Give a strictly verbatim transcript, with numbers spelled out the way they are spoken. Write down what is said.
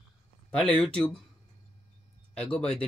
Pale YouTube I go by the